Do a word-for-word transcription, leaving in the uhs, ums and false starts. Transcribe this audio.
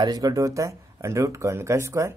Are equal to होता है under root कर्ण का स्क्वायर।